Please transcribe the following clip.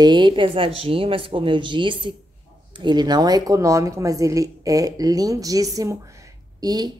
Bem pesadinho, mas como eu disse, ele não é econômico, mas ele é lindíssimo e